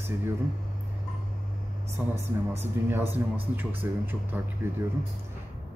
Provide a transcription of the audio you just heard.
Seviyorum. Sanat sineması, dünya sinemasını çok seviyorum, çok takip ediyorum.